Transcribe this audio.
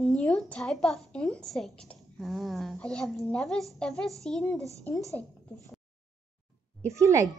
New type of insect. I have never ever seen this insect before. If you like